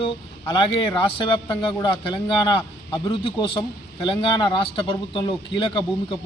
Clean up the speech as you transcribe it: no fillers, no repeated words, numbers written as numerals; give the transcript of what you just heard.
అలాగే రాష్ట్ర వ్యాప్తంగా కూడా తెలంగాణ అభివృద్ధి కోసం తెలంగాణ రాష్ట్ర ప్రభుత్వంలో కీలక భూమిక.